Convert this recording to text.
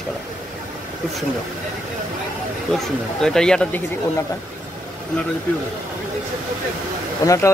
করা, খুব সুন্দর, খুব সুন্দর। তো এটা ইয়াটা দেখে দিই, ওনাটা। ওনাটা।